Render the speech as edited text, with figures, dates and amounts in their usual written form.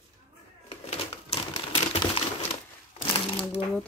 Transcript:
Magluluto.